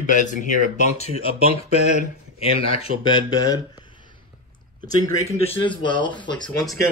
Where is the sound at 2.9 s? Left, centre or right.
Right.